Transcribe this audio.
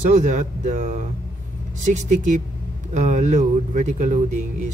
So that the 60 kip load, vertical loading, is